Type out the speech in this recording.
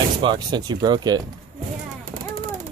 Xbox since you broke it. Yeah.